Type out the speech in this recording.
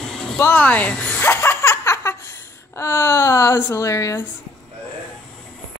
Bye. Oh, that was hilarious.